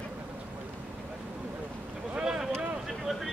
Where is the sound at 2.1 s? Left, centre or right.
Centre.